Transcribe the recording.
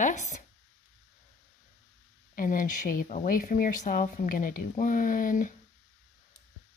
And then shave away from yourself. I'm going to do 1,